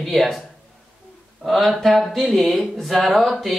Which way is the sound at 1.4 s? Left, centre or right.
Centre.